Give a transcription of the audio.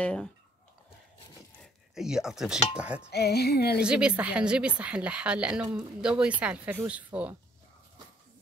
هي أطيب شيء تحت. إيه. جيبي صحن، جيبي صحن لحال لأنه دوبه يسع الفروج فوق.